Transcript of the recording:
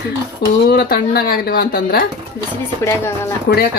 ಪೂರ ತಣ್ಣಗಾಗ್ಲಿವ ಅಂತಂದ್ರ ಬಿಸಿ ಬಿಸಿ ಕುಡಿಯೋಕ್ಕಾಗಲ್ಲ. ಕುಡಿಯಕ್.